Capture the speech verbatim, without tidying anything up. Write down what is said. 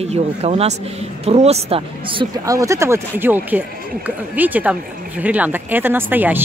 Елка у нас просто супер. А вот это вот елки, видите, там в гирляндах, это настоящие.